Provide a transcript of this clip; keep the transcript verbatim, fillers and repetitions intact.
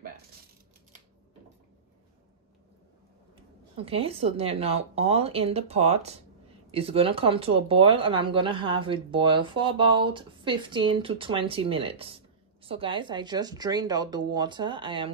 Back. Okay, so they're now all in the pot. It's gonna come to a boil, and I'm gonna have it boil for about fifteen to twenty minutes. So guys, I just drained out the water. I am